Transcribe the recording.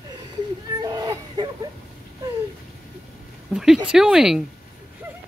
What are you doing?